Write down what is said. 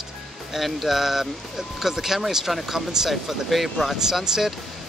And because the camera is trying to compensate for the very bright sunset.